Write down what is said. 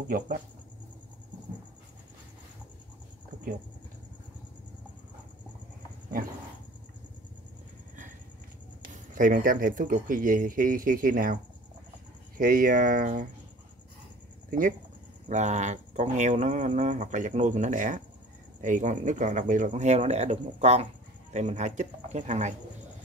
Dục đó, thuốc dục nha. Thì mình can thiệp thuốc dục khi gì, khi nào? Khi thứ nhất là con heo nó hoặc là vật nuôi mình nó đẻ, thì con nhất là đặc biệt là con heo nó đẻ được một con thì mình hãy chích cái thằng này.